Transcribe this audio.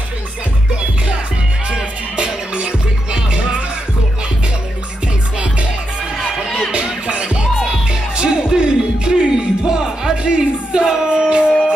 4, 3, 2, 1, стоп!